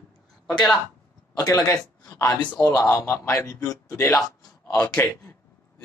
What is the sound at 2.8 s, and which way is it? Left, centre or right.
A man's voice, left.